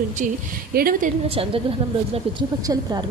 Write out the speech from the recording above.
నుంచి 7వ తేదీన చంద్రగ్రహణం రోజున పితృపక్షాలు ప్రారంభం.